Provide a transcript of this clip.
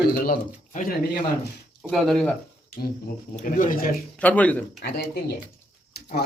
আমি আমেরিকা বানানো। ওকে দাঁড়িয়ে খা। শর্ট পড়ে গেছে। তিন।